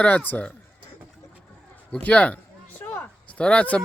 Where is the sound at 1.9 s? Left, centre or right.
Centre.